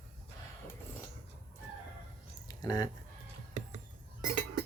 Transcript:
Kana.